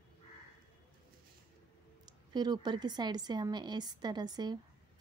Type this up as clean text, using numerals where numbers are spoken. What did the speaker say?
फिर ऊपर की साइड से हमें इस तरह से।